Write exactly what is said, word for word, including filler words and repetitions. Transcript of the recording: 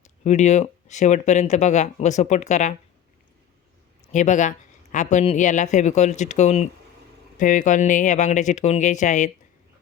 Video शेवटपर्यंत बघा व सपोर्ट करा. हे बघा, आपण याला फेविकॉल चिटकवून फेविकॉलने या बांगड्या चिटकवून घ्यायच्या आहेत.